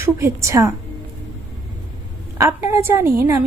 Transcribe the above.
শুভেচ্ছা। আপনারা জানেন আমি